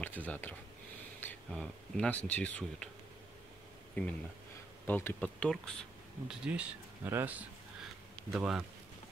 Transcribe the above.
Амортизаторов. Нас интересуют именно болты под торкс. Вот здесь раз, два.